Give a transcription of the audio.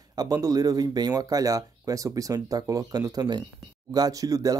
A bandoleira vem bem a calhar com essa opção de estar colocando também. O gatilho dela.